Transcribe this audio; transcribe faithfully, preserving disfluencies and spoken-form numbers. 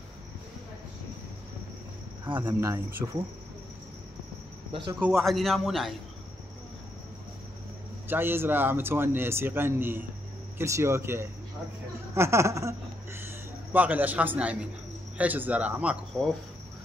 هذا منايم شوفوا، بس اكو واحد هنا مو نايم، جاي يزرع متونس يغني كل شيء okay. باقي الأشخاص نايمين. هيك الزراعة ماكو خوف.